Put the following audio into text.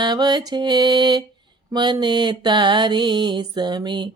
છે, મને તારી સમી.